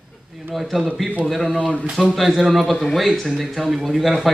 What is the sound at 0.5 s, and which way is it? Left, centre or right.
Speech, centre.